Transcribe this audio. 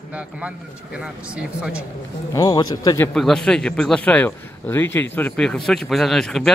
Да, командный чемпионат России в Сочи. Ну, вот, кстати, приглашаю зрителей тоже приехать в Сочи, поддержать наших ребят.